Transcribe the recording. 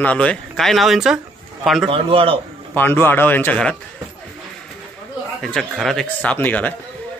आलो आहे. काय नाव यांचं? पांडू पांडू आढाव. पांडू आढाव यांच्या घरात एक साप निघालाय.